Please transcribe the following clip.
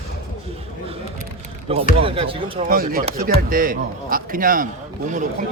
뭐가 그냥 지금처럼 형 이게 수비할 때 그냥 몸으로.